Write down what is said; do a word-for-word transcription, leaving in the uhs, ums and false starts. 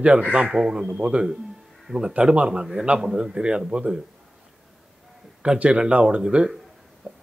எம்ஜிஆருக்கு தான் போகணுன்னும் போது இவங்க தடுமாறினாங்க. என்ன பண்ணுறதுன்னு தெரியாத போது கட்சி ரெண்டாக உடஞ்சுது.